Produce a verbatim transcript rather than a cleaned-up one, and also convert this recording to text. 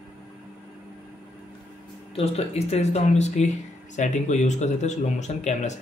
दोस्तों इस तरह से तो हम इसकी सेटिंग को यूज़ कर सकते हैं slow motion camera.